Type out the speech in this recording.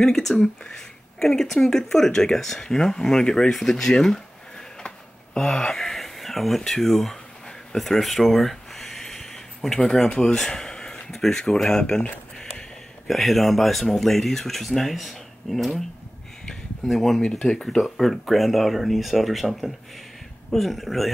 Gonna get some good footage, I guess. You know, I'm gonna get ready for the gym. I went to the thrift store, went to my grandpa's. That's basically what happened. Got hit on by some old ladies, which was nice, you know. And they wanted me to take her granddaughter or niece out or something. Wasn't really.